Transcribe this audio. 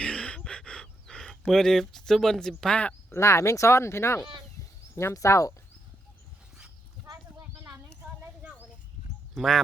มื้อนี้ซุบนสิพาล่าแมงซ้อนพี่น้อง ยามเช้า พาสมบูรณ์ไปลาแมงซ้อนได้พี่น้องวันนี้ มา